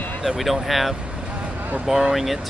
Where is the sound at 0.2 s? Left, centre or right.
Centre.